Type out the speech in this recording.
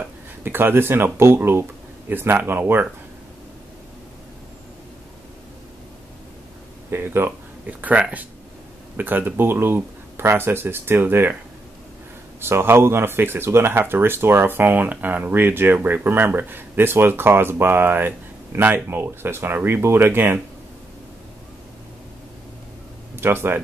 Because it's in a boot loop, it's not going to work. There you go. It crashed because the boot loop process is still there. So how we're going to fix this? We're going to have to restore our phone and re-jailbreak. Remember, this was caused by night mode. So it's going to reboot again, just like